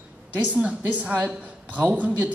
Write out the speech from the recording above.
Deshalb brauchen wir